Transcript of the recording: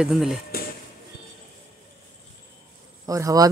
धुंधले और हवा।